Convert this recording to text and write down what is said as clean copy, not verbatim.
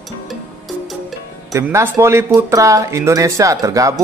Timnas Voli Putra Indonesia tergabung